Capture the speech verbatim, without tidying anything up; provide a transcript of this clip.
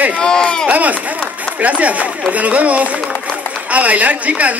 Vamos, gracias, ahorita nos vemos. A bailar, chicas.